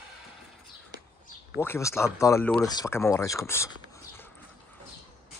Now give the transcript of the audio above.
وكيفاش طلعت الدار الأولى باقي ما وريتكمش.